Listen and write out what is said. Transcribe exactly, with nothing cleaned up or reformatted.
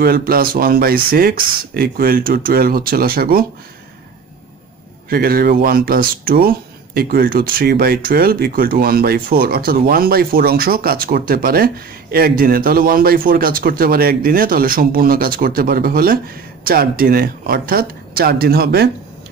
Twelve plus one by six equal to twelve হচ্ছে লসাগু, সেক্ষেত্রে one plus two equal to three by twelve equal to one by four, অর্থাৎ one by four অংশ কাজ করতে পারে একদিনে। তাহলে one by four কাজ করতে পারে একদিনে, তাহলে সম্পূর্ণ কাজ করতে পারবে হলে চার দিনে, অর্থাৎ চার দিন হবে।